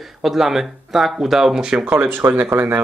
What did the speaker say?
Od lamy. Tak, udało mu się. Kolej przychodzi na kolejne.